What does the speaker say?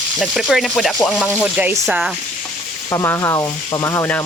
Nag-prepare na pod ako ang manghod, guys, sa pamahaw. Pamahaw na.